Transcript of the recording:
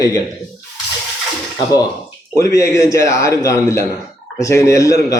കഴിക്കട്ടെ. അപ്പോൾ ഒരു വിചാരിക്കുന്നത് വെച്ചാൽ ആരും കാണുന്നില്ല എന്നാ. പക്ഷേ ഇങ്ങനെ എല്ലാവരും.